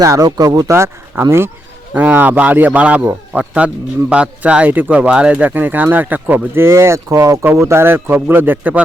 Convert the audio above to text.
আরও কবুতর আমি বাড়াবো, অর্থাৎ বাচ্চা এটি করবো। আর এই দেখেন এখানে একটা খোপ, যে কবুতরের খোপগুলো দেখতে।